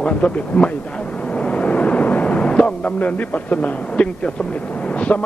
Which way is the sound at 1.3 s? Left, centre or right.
Left.